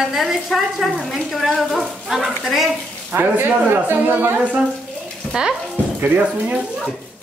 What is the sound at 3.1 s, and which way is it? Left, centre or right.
A woman's voice, right.